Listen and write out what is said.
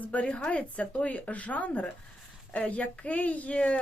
Зберігається той жанр, який